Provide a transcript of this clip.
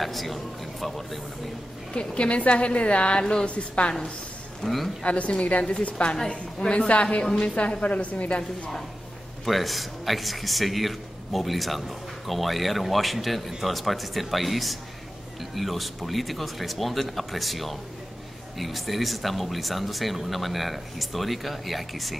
Acción en favor de un amigo. ¿Qué mensaje le da a los hispanos, a los inmigrantes hispanos? Un mensaje para los inmigrantes hispanos. Pues hay que seguir movilizando. Como ayer en Washington, en todas partes del país, los políticos responden a presión. Y ustedes están movilizándose en una manera histórica y hay que seguir.